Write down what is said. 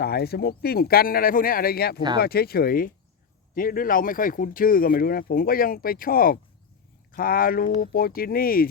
าย Smoking Gun อะไรพวกนี้อะไรเงี้ย ผมก็เฉยๆ นี่หรือเราไม่ค่อยคุ้นชื่อก็ไม่รู้นะ ผมก็ยังไปชอบ คารูโปจินี่